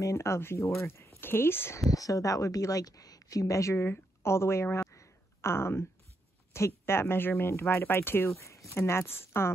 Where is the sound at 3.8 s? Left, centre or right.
Left.